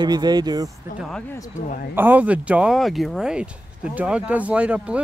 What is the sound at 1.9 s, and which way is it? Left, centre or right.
Speech, centre.